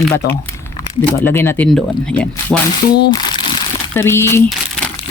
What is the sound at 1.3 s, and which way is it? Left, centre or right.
Speech, centre.